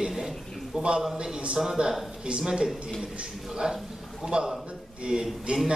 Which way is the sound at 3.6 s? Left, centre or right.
Right.